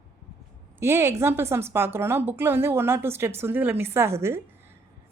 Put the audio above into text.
ஏன் example sums பார்க்குறோன்னா, புக்கில் வந்து one R two steps வந்து இதில் மிஸ் ஆகுது.